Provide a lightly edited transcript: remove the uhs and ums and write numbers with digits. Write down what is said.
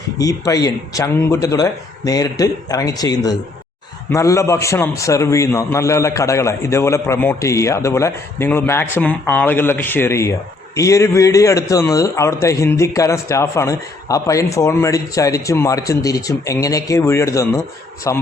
ഈ പയ്യൻ ചങ്കുറ്റത്തോടെ നേരിട്ട് ഇറങ്ങി ചെയ്യുന്നത്. നല്ല ഭക്ഷണം സെർവ് ചെയ്യുന്ന നല്ല നല്ല കടകളെ ഇതേപോലെ പ്രൊമോട്ട് ചെയ്യുക. അതുപോലെ നിങ്ങൾ മാക്സിമം ആളുകളിലൊക്കെ ഷെയർ ചെയ്യുക. ഈ ഒരു വീഡിയോ എടുത്തു തന്നത് അവിടുത്തെ ഹിന്ദിക്കാരൻ സ്റ്റാഫാണ്. ആ പയ്യൻ ഫോൺ മേടിച്ച് ചരിച്ചും മറിച്ചും തിരിച്ചും എങ്ങനെയൊക്കെ വീഡിയോ എടുത്തു തന്നു.